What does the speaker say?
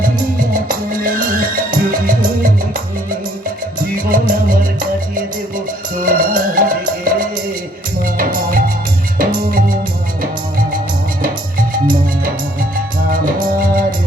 জীবন আমার কাটিয়ে দেব তোমার দিকে। মা, ও মা, মা আমার।